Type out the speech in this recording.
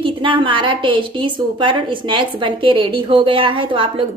कितना हमारा tasty super snacks बनके रेडी हो गया है। तो आप लोग।